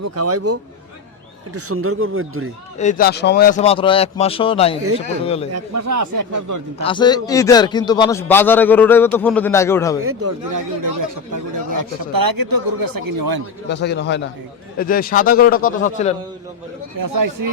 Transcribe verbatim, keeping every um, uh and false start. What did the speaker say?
খাওয়াইবো, একটু সুন্দর করবো দূরে। এই যা সময় আছে মাত্র এক মাসও নাই হিসাব করতে গেলে। এক মাস আছে, এক মাস দশ দিন। আছে ঈদের, কিন্তু মানুষ বাজারে গরু উঠাইবে তো পনেরো দিন আগে উঠাবে। এই দশ দিন আগে উঠাইবো, এক সপ্তাহ আগে উঠাইবো। এক সপ্তাহ আগে তো গরু বেচা কিনে হয় না। বেচা কিনা হয় না। এই যে সাদা গরুটা কত চাচ্ছিলেন? বেচাইছি।